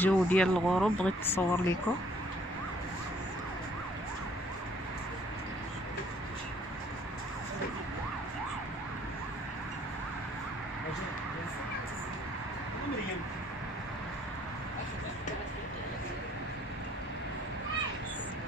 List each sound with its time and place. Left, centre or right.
0.0 s speech: centre